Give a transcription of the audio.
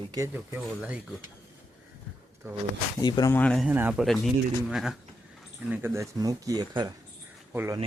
કેજો કેવો લાગ્યો. તો એ પ્રમાણે છે ને આપણે નીલડીમાં એને કદાચ મૂકીએ ખરા. ઓલો.